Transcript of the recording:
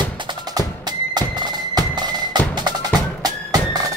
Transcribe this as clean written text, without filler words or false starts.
(no speech)